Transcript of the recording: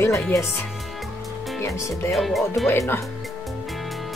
Jesam. Ja mislim da je ovo odvojeno.